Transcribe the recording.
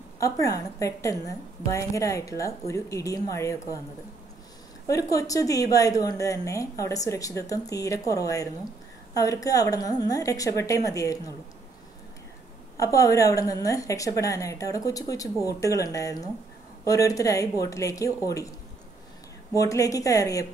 അപ്പോഴാണ് പെട്ടെന്ന് ഭയങ്കരമായിട്ടുള്ള ഒരു ഇടിയും മഴയൊക്കെ വന്നത്. ഒരു കൊച്ചു ദ്വീപായതുകൊണ്ട് തന്നെ അവിടെ സുരക്ഷിതത്വം തീരെ കുറവായിരുന്നു. അവർക്ക് അവിടെ നിന്ന് രക്ഷപ്പെട്ടേ മതിയായിരുന്നുള്ളൂ. അപ്പോൾ അവരവിടെ നിന്ന് രക്ഷപ്പെടാനായിട്ട് അവിടെ കൊച്ചു കൊച്ചു ബോട്ടുകളുണ്ടായിരുന്നു. ഓരോരുത്തരായി ബോട്ടിലേക്ക് ഓടി. ബോട്ടിലേക്ക് കയറിയപ്പോൾ